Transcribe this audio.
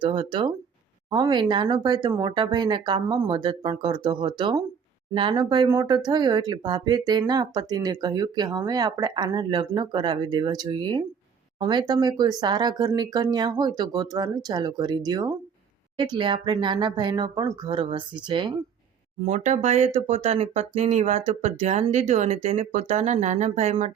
હતો. હવે નાનો ભાઈ તો મોટા ભાઈના કામમાં મદદ પણ કરતો હતો. નાનો ભાઈ મોટો થયો એટલે ભાભીએ તેના પતિને કહ્યું કે હવે આપણે આના લગ્ન કરાવી દેવા જોઈએ. હવે તમે કોઈ સારા ઘરની કન્યા હોય તો ગોતવાનું ચાલુ કરી દો, એટલે આપણે નાના ભાઈનો પણ ઘર વસી જાય. મોટા ભાઈએ તો પોતાની પત્નીની વાત ઉપર ધ્યાન દીધું અને તેને પોતાના નાના ભાઈ માટે.